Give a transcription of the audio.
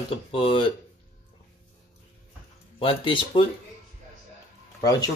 To put 1 teaspoon brown sugar.